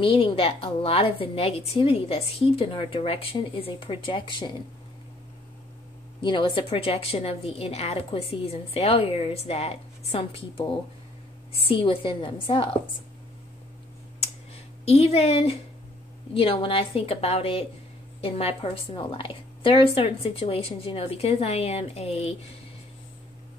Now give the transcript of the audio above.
Meaning that a lot of the negativity that's heaped in our direction is a projection. You know, it's a projection of the inadequacies and failures that some people see within themselves. Even, you know, when I think about it in my personal life, there are certain situations, you know, because I am a